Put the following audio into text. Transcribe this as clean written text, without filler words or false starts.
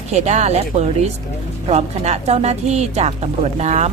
เคดาและเปอริส พร้อมคณะเจ้าหน้าที่จากตำรวจน้ำ